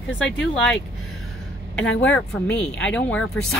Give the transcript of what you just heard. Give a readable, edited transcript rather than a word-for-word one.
Because I do like, and I wear it for me. I don't wear it for